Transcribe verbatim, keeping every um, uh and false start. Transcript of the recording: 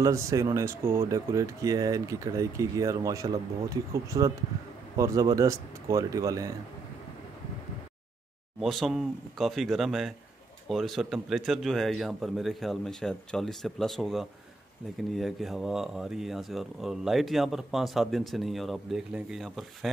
Colour से इन्होंने इसको डेकोरेट किया है, इनकी कढ़ाई की गई है और माशाल्लाह बहुत ही खूबसूरत और ज़बरदस्त क्वालिटी वाले हैं। मौसम काफ़ी गर्म है और इस वक्त टेम्परेचर जो है यहाँ पर मेरे ख़्याल में शायद चालीस से प्लस होगा, लेकिन ये है कि हवा आ रही है यहाँ से और, और लाइट यहाँ पर पाँच सात दिन से नहीं है। और आप देख लें कि यहाँ पर फ़ैन।